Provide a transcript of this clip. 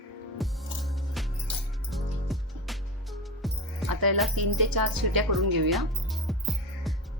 आता याला 3 ते 4 शिट्या करून घेऊया.